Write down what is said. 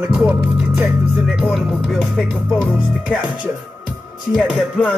The corporal detectives in their automobiles taking photos to capture. She had that blonde.